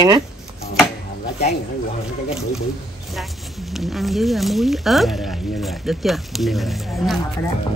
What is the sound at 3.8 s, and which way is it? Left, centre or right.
Speech, centre.